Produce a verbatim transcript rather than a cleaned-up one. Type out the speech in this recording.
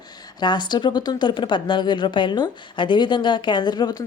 రాష్ట్ర ప్రభుత్వం తరపున పద్నాలుగు వేల రూపాయలను, అదేవిధంగా కేంద్ర ప్రభుత్వం.